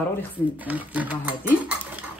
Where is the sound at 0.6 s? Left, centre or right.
Centre.